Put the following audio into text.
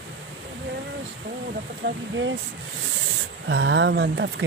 Guys, oh dapat lagi guys. Ah, mantap guys.